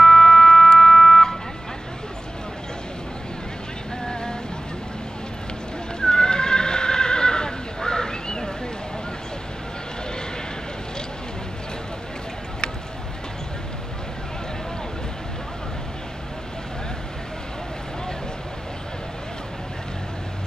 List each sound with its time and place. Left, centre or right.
0.0 s car alarm: left
4.0 s vehicle: left
5.9 s horse: left